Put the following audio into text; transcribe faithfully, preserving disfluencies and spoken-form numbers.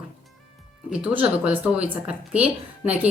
І тут же використовуються картки, на яких